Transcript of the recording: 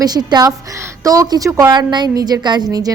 বেশি টাফ। তো কিছু করার নাই, নিজের কাজ নিজে।